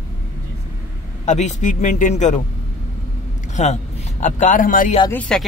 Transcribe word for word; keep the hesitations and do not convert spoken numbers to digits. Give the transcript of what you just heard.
अभी speed maintain करो। हाँ, अब कार हमारी आ गई सेकंड।